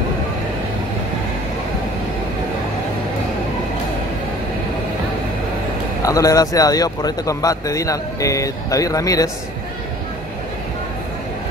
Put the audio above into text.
Dándole gracias a Dios por este combate, David Ramírez.